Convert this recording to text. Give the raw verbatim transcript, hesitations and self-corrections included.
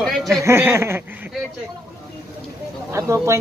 Hair check, hair check. Ah, two point.